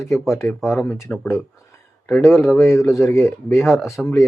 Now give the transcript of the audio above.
రాజకీయ పార్టీని ప్రారంభించినప్పుడు 2025లో జరిగే బీహార్ అసెంబ్లీ.